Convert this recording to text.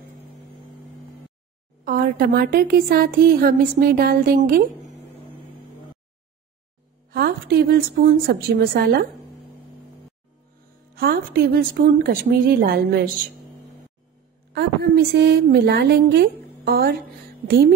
और टमाटर के साथ ही हम इसमें डाल देंगे half table spoon सब्जी मसाला, half table spoon Kashmiri लाल मिर्च। अब हम इसे मिला लेंगे और धीमी